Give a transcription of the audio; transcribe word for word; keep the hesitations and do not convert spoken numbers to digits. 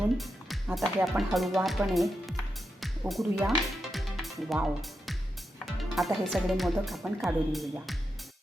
आता हे आपण हळूवारपणे उघडूया. वाव, आता हे सगळे मोदक आपण काढून घेऊया.